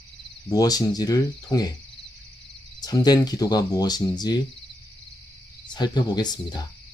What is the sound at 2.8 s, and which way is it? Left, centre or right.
Speech, centre.